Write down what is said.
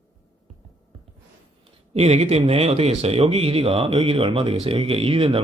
이게 되기 때문에 어떻게 했어요? 여기 길이가 얼마 되겠어요? 여기가 1이 된다는.